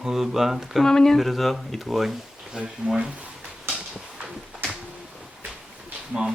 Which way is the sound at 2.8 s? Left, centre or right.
Centre.